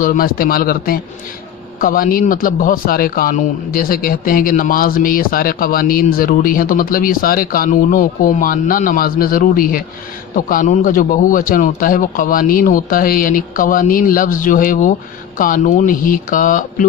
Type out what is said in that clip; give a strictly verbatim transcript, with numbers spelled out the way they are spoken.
उलमा इस्तेमाल करते हैं। कवानीन मतलब बहुत सारे कानून, जैसे कहते हैं कि नमाज में ये सारे कवानीन ज़रूरी हैं, तो मतलब ये सारे कानूनों को मानना नमाज में ज़रूरी है। तो कानून का जो बहुवचन होता है वो कवानीन होता है, यानी कवानीन लफ्ज़ जो है वो कानून ही का।